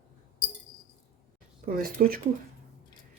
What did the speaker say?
По листочку.